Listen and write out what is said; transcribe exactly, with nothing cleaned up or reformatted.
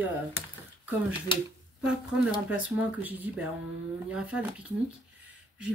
Euh, comme je vais pas prendre de remplacement, que j'ai dit ben on ira faire des pique-niques. J'ai